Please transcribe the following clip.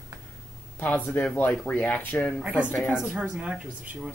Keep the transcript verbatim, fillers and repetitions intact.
positive like reaction from I guess it depends fans. on her as an actress. If she wants.